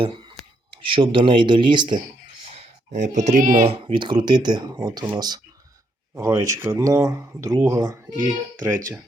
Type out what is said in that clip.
Щоб до неї долізти, потрібно відкрутити. От у нас гаєчка одна, друга і третя.